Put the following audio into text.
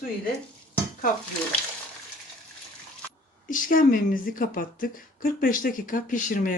Su ile kaplıyoruz. İşkembemizi kapattık. 45 dakika pişirmeye.